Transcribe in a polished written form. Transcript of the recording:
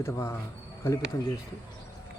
కల్పితం చేస్తూ.